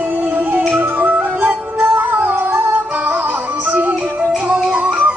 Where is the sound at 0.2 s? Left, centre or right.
Right.